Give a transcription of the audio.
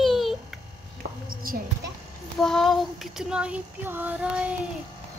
चलते। वाह, कितना ही प्यारा है।